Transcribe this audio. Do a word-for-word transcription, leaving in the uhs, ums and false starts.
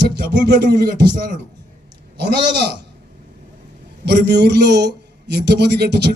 Double bedroom ఇల్లు కట్టిస్తా అన్నాడు, అవునా కదా? మరి మీ ఊర్లో ఎంతమంది కట్టించిండు?